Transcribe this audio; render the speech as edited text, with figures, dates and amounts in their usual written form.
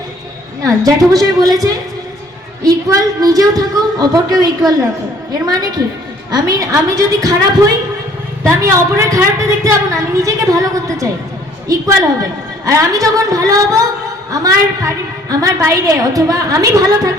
না, জ্যাঠামশাই বলেছে ইকুয়াল নিজেও থাকো, অপরকেও ইকুয়াল রাখো। এর মানে কি, আমি আমি যদি খারাপ হই তা আমি অপরের খারাপটা দেখতে যাবো না, আমি নিজেকে ভালো করতে চাই, ইকুয়াল হবে। আর আমি যখন ভালো হব, আমার বাইরে অথবা আমি ভালো থাকলে।